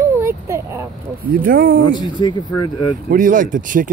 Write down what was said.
Like the apple. You don't? Why don't you take it for a What do you like? The chicken?